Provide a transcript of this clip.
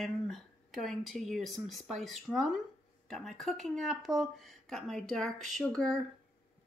I'm going to use some spiced rum. Got my cooking apple, got my dark sugar.